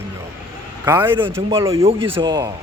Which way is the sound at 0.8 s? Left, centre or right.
Centre.